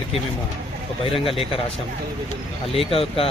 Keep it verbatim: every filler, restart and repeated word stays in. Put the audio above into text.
మేము ఒక బహిరంగ లేఖ రాశాము. ఆ లేఖ యొక్క.